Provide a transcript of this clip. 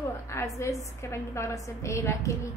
Às vezes aquela ignorância dele, aquele.